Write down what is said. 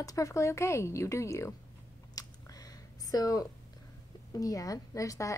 That's perfectly okay. You do you. So, yeah, there's that.